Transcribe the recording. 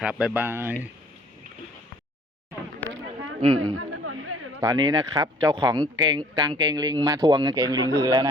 ครับบ๊ายบาย ตอนนี้นะครับ เจ้าของเกงกางเกงลิงมาทวงกางเกงลิงคือแล้วนะ